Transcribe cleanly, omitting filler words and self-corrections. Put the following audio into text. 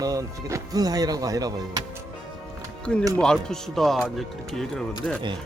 그렇게 나쁜 산이라고 아니라 봐요. 그 이제 뭐 알프스다 이제 그렇게 얘기를 하는데 예.